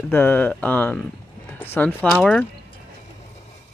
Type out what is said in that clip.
The sunflower.